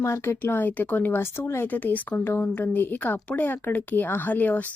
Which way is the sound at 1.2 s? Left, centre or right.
Left.